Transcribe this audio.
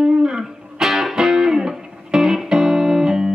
(no speech)